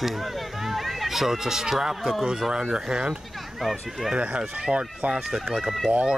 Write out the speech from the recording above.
So it's a strap that goes around your hand. Oh, yeah. And it has hard plastic, like a ball.